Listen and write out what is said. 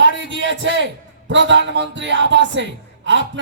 বাড়ি দিয়েছে প্রধানমন্ত্রী আবাসে। আপনার।